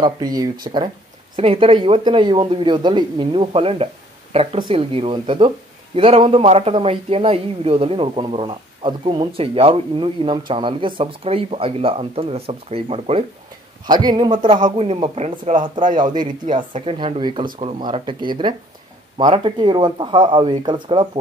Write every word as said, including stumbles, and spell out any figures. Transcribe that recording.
ಪ್ರಿಯ ವೀಕ್ಷಕರೇ, ಸ್ನೇಹಿತರೆ, ಇವತ್ತಿನ ಈ ಒಂದು ವಿಡಿಯೋದಲ್ಲಿ ಈ new Holland tractor ಸೇಲ್ಗೆ ಇರುವಂಥದ್ದು, ಇದರ ಒಂದು ಮಾರಾಟದ ಮಾಹಿತಿಯನ್ನು ಈ ವಿಡಿಯೋದಲ್ಲಿ ನೋಡ್ಕೊಂಡು ಬರೋಣ. ಅದಕ್ಕೂ ಮುಂಚೆ ಯಾರು ಇನ್ನೂ ಈ ನಮ್ಮ ಚಾನಲ್ಗೆ ಸಬ್ಸ್ಕ್ರೈಬ್ ಆಗಿಲ್ಲ ಅಂತಂದರೆ ಸಬ್ಸ್ಕ್ರೈಬ್ ಮಾಡ್ಕೊಳ್ಳಿ. ಹಾಗೆ ನಿಮ್ಮ ಹತ್ರ ಹಾಗೂ ನಿಮ್ಮ ಫ್ರೆಂಡ್ಸ್ಗಳ ಹತ್ರ ಯಾವುದೇ ರೀತಿಯ ಸೆಕೆಂಡ್ ಹ್ಯಾಂಡ್ ವೆಹಿಕಲ್ಸ್ಗಳು ಮಾರಾಟಕ್ಕೆ ಇದ್ದರೆ ಮಾರಾಟಕ್ಕೆ ಇರುವಂತಹ ಆ ವೆಹಿಕಲ್ಸ್ಗಳ.